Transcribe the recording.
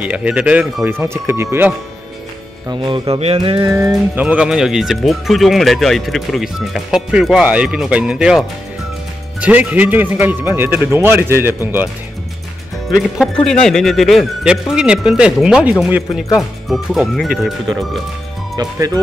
얘들은 거의 성체급이고요. 넘어가면 여기 이제 morph종 red eye tree frog 있습니다. Purple과 albino가 있는데요. 제 개인적인 생각이지만 얘들은 normal이 제일 예쁜 것 같아요. 왜 이렇게 purple이나 이런 애들은 예쁘긴 예쁜데 normal이 너무 예쁘니까 morph가 없는 게 더 예쁘더라고요. 옆에도.